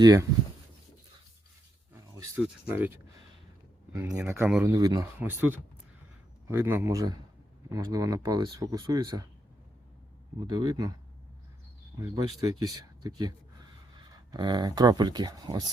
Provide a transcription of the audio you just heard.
Є. Ось тут навіть. Ні, на камеру не видно. Ось тут видно, може, можливо, на палець сфокусується. Буде видно. Ось бачите, якісь такі крапельки. Ось.